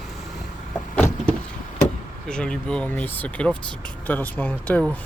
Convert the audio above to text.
Jeżeli było miejsce kierowcy, to teraz mamy tył.